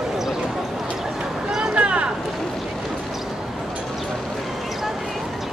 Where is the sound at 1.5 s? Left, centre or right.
Right.